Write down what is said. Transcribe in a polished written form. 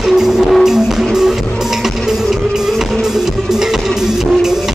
(no speech)